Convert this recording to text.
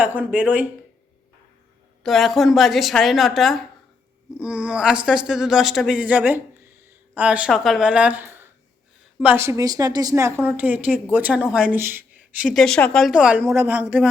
এখন বেরোই। তো এখন বাজে 9:30, আস্তে আস্তে তো 10টা বেজে যাবে। আর সকালবেলার বাসি বিছনা টিছনা এখনও ঠিক ঠিক গোছানো হয়নি। শীতের সকাল তো, আলমোড়া ভাঙতে।